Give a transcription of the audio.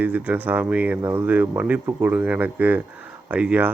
செய்துட்டேன் சாமி, என்னை வந்து மன்னிப்பு கொடுங்க எனக்கு ஐயா.